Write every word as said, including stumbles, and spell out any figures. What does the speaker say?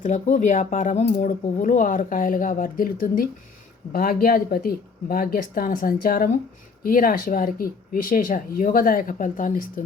వ్యాపారము మూడు పువ్వులు ఆరు కాయలుగా వర్ధిల్లుతుంది. భాగ్యాధిపతి భాగ్యస్థాన సంచారము ఈ రాశి వారికి విశేష యోగదాయక ఫలితాలను ఇస్తుంది.